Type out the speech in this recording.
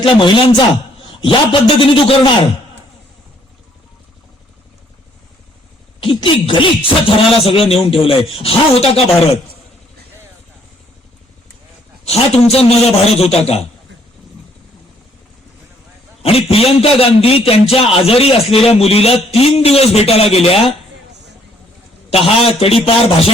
महिलांचा या पद्धतीने तू करणार? किती गलिच्छ थराला सगळं नेऊन ठेवलंय. हा होता का भारत? हा तुमचा माझा भारत होता का? आणि प्रियंका गांधी त्यांच्या आजारी असलेल्या मुलीला 3 दिवस भेटायला गेल्या, तर हा तडीपार भाषण.